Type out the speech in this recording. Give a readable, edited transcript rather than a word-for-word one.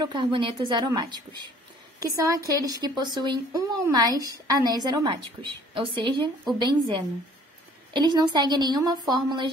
Hidrocarbonetos aromáticos, que são aqueles que possuem um ou mais anéis aromáticos, ou seja, o benzeno. Eles não seguem nenhuma fórmula.